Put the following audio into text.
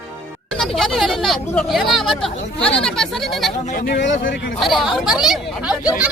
ನಮ್ಗೇನು ಹೇಳಿಲ್ಲ. ಏನೋ ಅವತ್ತು ಸರಿನಪ್ಪ, ಸರಿನೇ ಸರಿ, ಅವ್ರು ಬರ್ಲಿ, ಅವ್ರ.